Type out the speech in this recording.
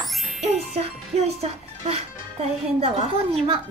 よいしょよいしょ。あ、大変だわ。ここには。